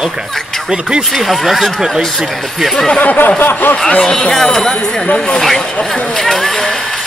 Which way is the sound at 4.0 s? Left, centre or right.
Centre.